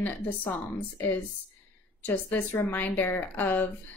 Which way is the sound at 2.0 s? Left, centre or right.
Left.